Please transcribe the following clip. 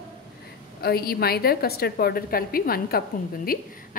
ఈ మైదా custard powder కలిపి 1 cup ఉంటుంది.